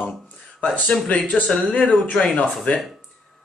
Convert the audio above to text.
But simply just a little drain off of it.